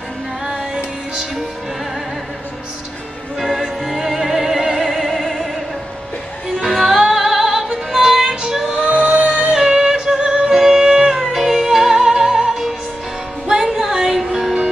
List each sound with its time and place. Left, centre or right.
3.3 s music: centre
6.6 s music: centre
8.7 s music: right
9.5 s music: centre
12.0 s music: right
14.0 s music: centre